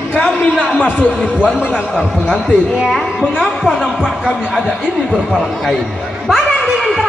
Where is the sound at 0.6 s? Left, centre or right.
Left.